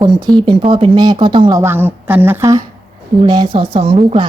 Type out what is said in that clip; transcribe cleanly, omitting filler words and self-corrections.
คนที่เป็นพ่อเป็นแม่ก็ต้องระวังกันนะคะ ดูแลสอดส่องลูกหลาน